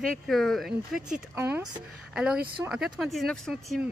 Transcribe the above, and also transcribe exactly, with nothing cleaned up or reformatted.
Avec euh, une petite anse. Alors ils sont à quatre-vingt-dix-neuf centimes.